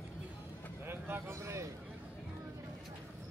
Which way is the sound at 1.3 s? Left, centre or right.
Right.